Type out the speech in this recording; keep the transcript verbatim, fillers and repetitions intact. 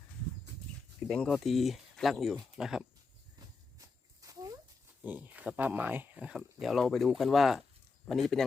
พี่แบงก์ก็ตีปลักอยู่นะครับ นี่สภาพไม้นะครับ เดี๋ยวเราไปดูกันว่าวันนี้เป็นยัง